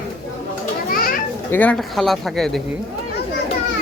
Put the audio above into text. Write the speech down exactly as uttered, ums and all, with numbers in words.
এখানে একটা খালা থাকে দেখি।